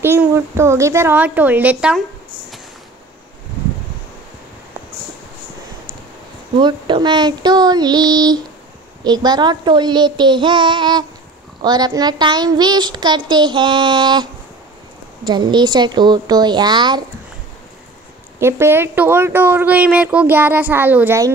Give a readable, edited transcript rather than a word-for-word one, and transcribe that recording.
3 would तो हो गई, पर और तोड़ लेता हूँ। वुड तो मैं तोड़ ली, एक बार और तोड़ लेते हैं और अपना टाइम वेस्ट करते हैं। जल्दी से टूटो यार, ये पेड़ तोड़ तोड़ गई मेरे को 11 साल हो जाएंगे।